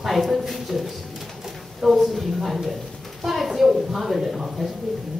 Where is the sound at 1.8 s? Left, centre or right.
Centre.